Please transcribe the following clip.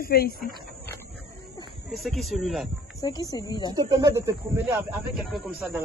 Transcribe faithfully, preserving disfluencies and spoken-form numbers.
Fais ici? Mais c'est qui celui-là? C'est qui celui-là? Tu te permets de te promener avec, avec quelqu'un comme ça dans